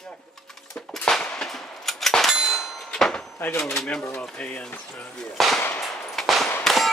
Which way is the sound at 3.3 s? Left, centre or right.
Left.